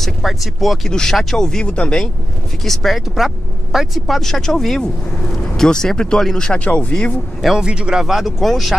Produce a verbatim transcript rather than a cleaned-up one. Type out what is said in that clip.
Você que participou aqui do chat ao vivo também, fique esperto pra participar do chat ao vivo, que eu sempre tô ali no chat ao vivo. É um vídeo gravado com o chat.